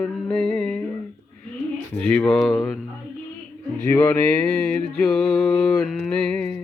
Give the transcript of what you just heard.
জন্যে, জীবন জীবনের জন্যে।